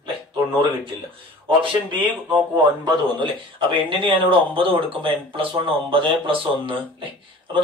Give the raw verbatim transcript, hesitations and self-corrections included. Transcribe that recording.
അല്ലെ? തൊണ്ണൂറ് കിട്ടില്ല. ഓപ്ഷൻ ബി നോക്കൂ, ഒൻപത് വന്നു അല്ലെ? അപ്പൊ എന്നിന് ഞാനിവിടെ ഒമ്പത് കൊടുക്കുമ്പോ N plus one ഒമ്പത് പ്ലസ് ഒന്ന് അല്ലെ? അപ്പൊ.